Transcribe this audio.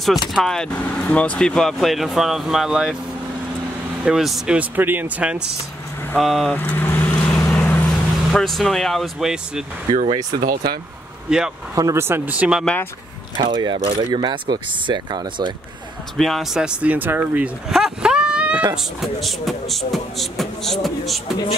This was tied. Most people I've played in front of in my life. It was pretty intense. Personally, I was wasted. You were wasted the whole time? Yep, 100%. Did you see my mask? Hell yeah, bro. Your mask looks sick, honestly. To be honest, that's the entire reason.